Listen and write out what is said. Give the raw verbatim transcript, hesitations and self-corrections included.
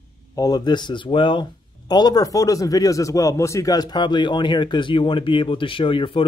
All of this as well. All of our photos and videos as well. Most of you guys probably on here because you want to be able to show your photos.